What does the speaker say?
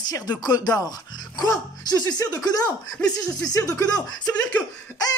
Sire de Codor. Quoi? Je suis sire de Codor? Mais si je suis sire de Codor, ça veut dire que...